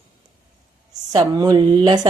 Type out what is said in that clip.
సమ్ముల్ల.